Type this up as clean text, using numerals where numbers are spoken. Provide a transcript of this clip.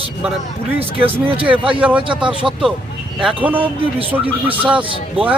মানে police case নিয়েছে, FIR হয়েছে, তার সত্ত্বেও এখনও অবধি বিশ্বজিৎ বিশ্বাস।